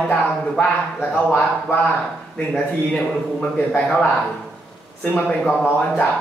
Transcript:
กรัมถูกป่ะแล้วก็วัดว่า 1 นาทีเนี่ยอุณหภูมิมันเปลี่ยนแปลงเท่าไหร่ ซึ่งมันเป็นความร้อนจาก